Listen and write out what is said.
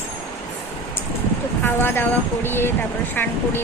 তো খাওয়া দাওয়া করিয়ে তারপর স্নান করিয়ে।